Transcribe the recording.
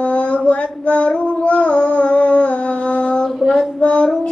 Akbar, Allahu Akbar.